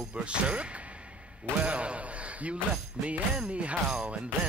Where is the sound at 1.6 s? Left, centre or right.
Right.